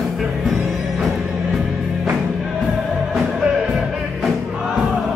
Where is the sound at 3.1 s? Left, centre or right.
Centre.